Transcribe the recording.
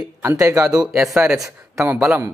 అంతేకాదు, ఎస్ఆర్హెచ్ తమ బలం.